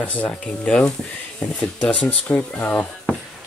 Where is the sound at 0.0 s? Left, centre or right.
Left.